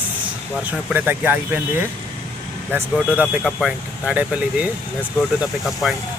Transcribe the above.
వర్షం ఇప్పుడే తగ్గి ఆగిపోయింది. Let's go to the pickup point. Tadepalli ఇది. Let's go to the pickup point.